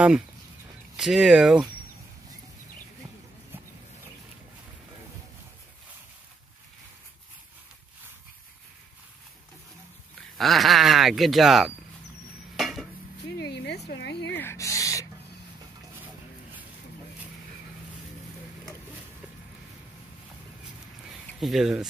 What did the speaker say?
Two. Aha, good job. Junior, you missed one right here. Shh. He doesn't.